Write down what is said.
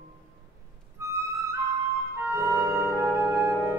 (no speech)